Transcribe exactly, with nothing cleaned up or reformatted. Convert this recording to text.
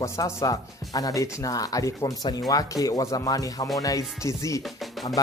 Kwa sasa anadate na aliyekuwa msanii wake wa zamani Harmonize T Z ambaye.